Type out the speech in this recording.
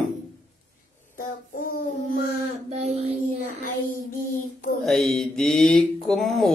Taqu ma baina aidikum. Aidikum.